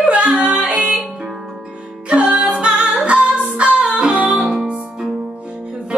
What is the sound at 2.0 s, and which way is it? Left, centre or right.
Music, right.